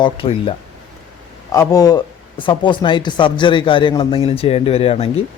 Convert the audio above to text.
Doctor ഇല്ല. അപ്പോൾ suppose night surgery കാര്യങ്ങൾ എന്തെങ്കിലും ചെയ്യേണ്ടി വരികയാണെങ്കിൽ.